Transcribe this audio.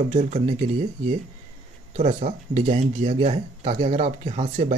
Observe करने के लिए ये थोड़ा सा डिज़ाइन दिया गया है, ताकि अगर आपके हाथ से।